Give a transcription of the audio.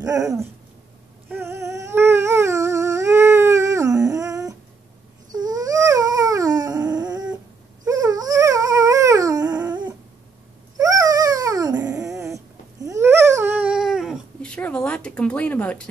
You sure have a lot to complain about today.